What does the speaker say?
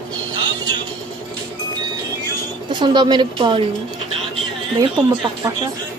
Tapos ang dami nag-follow. Ba yung pumapak pa siya.